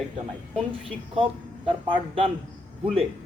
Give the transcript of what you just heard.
নাই। কোন শিক্ষক তার পাঠদান ভুলে।